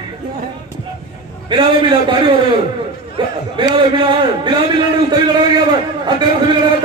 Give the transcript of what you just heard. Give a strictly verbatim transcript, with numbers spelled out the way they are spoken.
मिला लो मिला ताड़ी मारो मिला लो मिला मिला मिला उसका भी लड़ा गया और तेरे से भी लड़ा।